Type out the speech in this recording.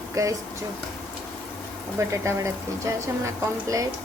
Guys, જો બટેટા વડા થઈ જાય છે હમણાં કમ્પ્લીટ.